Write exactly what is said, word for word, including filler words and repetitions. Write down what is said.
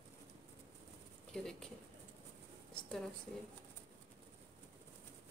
ये देखिए इस तरह से।